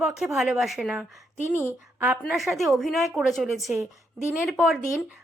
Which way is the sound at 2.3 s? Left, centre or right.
Centre.